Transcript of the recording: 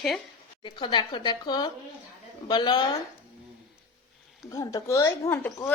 দেখো দেখো দেখো, বলো ঘন্ট কই, ঘন্ট কই?